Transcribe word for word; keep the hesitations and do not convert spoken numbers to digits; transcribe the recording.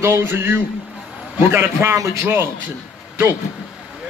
Those of you who got a problem with drugs and dope.